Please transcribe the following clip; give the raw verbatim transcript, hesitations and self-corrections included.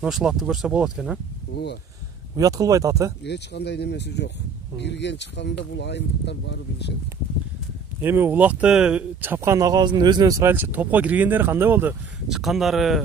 Ушул атты көрсө болот экен, э? Ооба. Уят кылбайт аты. Эч кандай немеси жок. Кирген чыкканында бул айылдыктар баары билишет. Эми улакты чапкан агабыздын өзүнөн сурайлычы, топко киргендери кандай болду? Чыккандары?